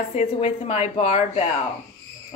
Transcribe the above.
Is with my barbell.